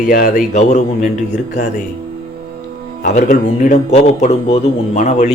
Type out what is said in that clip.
மரியாதை, கௌரவம் என்று இருக்காதே. அவர்கள் உன்னிடம் கோபப்படும் போது உன் மனவழி.